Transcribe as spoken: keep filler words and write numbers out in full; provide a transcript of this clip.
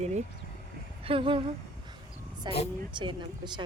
ಸಣ್ಣ ಚೇರ್ ನಮ್ಮ ಖುಷಿ.